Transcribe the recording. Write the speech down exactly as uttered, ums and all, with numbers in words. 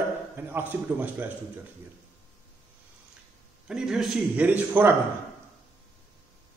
And occipitomastoid suture here. And if you see, here is foramina.